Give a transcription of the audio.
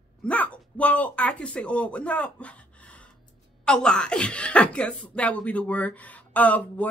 Not, well, I can say all, not a lot, I guess that would be the word, of